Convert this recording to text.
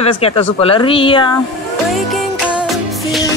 Vez que a zupă.